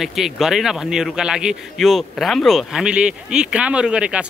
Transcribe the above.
केही गरेन भन्नेहरूका लागि यो राम्रो, हामीले यी कामहरू गरेका।